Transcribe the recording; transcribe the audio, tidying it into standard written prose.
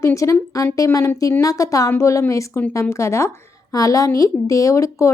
అంటే మనం తిన్నాక తాంబూలం వేసుకుంటాం కదా, అలానే దేవుడికి కూడా.